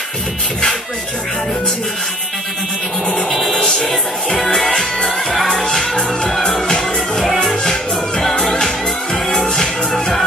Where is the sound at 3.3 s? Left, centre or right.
Centre.